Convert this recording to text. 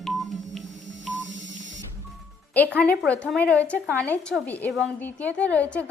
এখানে প্রথমে রয়েছে কানের ছবি এবং দ্বিতীয়তে রয়েছে।